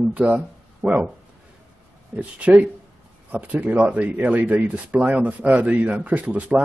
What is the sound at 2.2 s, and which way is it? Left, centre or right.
Speech, centre.